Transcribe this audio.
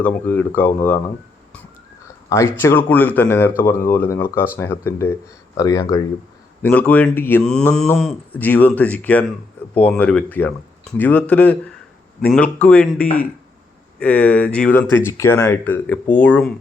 നമുക്ക് എടുക്കാവുന്നതാണ്. ആഴ്ചകൾക്കുള്ളിൽ തന്നെ നേരത്തെ പറഞ്ഞതുപോലെ നിങ്ങൾക്ക് ആ സ്നേഹത്തിൻ്റെ അറിയാൻ കഴിയും. നിങ്ങൾക്ക് വേണ്ടി എന്നെന്നും ജീവിതം ത്യജിക്കാൻ പോകുന്നൊരു വ്യക്തിയാണ്. ജീവിതത്തിൽ നിങ്ങൾക്ക് വേണ്ടി ജീവിതം ത്യജിക്കാനായിട്ട് എപ്പോഴും.